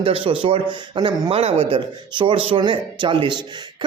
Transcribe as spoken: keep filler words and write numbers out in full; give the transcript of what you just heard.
પંદરસો સોળ અને માણાવદર સોળસો ને ચાલીસ.